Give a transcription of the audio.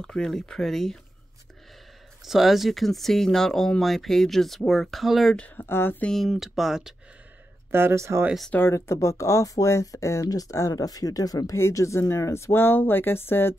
Look really pretty. So as you can see, not all my pages were colored themed, but that is how I started the book off with, and just added a few different pages in there as well. Like I said,